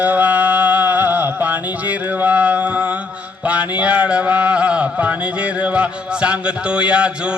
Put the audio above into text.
अडवा पाणी जिरवा, पाणी अडवा पाणी जिरवा, सांगतो या.